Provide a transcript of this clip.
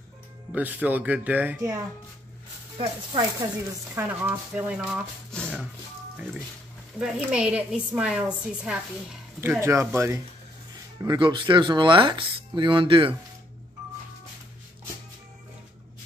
But it's still a good day. Yeah. But it's probably because he was kind of off, feeling off. Yeah, maybe. But he made it, and he smiles. He's happy. Good job, buddy. You want to go upstairs and relax? What do you want to do?